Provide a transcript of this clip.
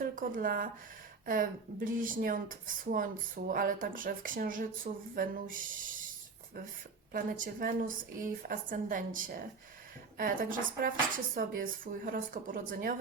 Tylko dla bliźniąt w Słońcu, ale także w Księżycu, w planecie Wenus i w ascendencie. Także sprawdźcie sobie swój horoskop urodzeniowy.